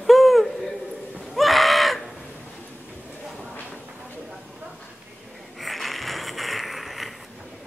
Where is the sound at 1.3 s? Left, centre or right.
Centre.